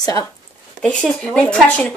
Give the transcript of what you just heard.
So, this is an impression.